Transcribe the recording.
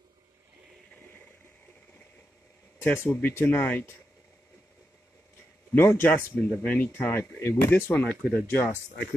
Test will be tonight. No adjustment of any type. With this one I could adjust. I could